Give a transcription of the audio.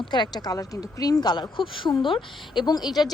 চমৎকার একটা কালার কিন্তু, ক্রিম কালার, খুব সুন্দর। এবং এটার যে